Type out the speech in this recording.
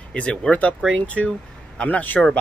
Is it worth upgrading to? I'm not sure about.